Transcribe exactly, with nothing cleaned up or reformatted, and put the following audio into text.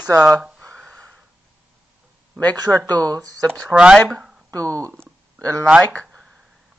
Uh, make sure to subscribe, to and like.